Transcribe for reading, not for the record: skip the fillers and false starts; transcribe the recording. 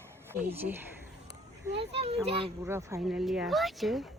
এই যে আমার বুড়া ফাইনালি আসছে।